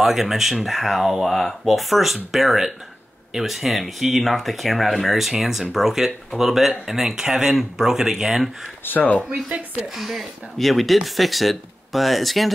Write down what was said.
I mentioned how, well, first Barrett, it was him. He knocked the camera out of Mary's hands and broke it a little bit, and then Kevin broke it again. So we fixed it from Barrett, though. Yeah, we did fix it, but it's getting to